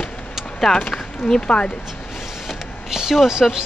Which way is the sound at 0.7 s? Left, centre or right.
Centre.